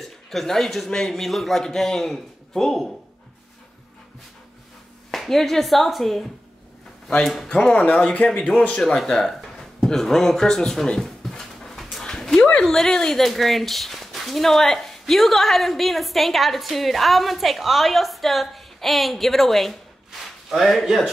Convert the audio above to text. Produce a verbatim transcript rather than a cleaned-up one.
Cause now you just made me look like a dang fool. You're just salty. Like, come on now. You can't be doing shit like that. Just ruin Christmas for me. You are literally the Grinch. You know what? You go ahead and be in a stank attitude. I'm gonna take all your stuff and give it away. All right, yeah.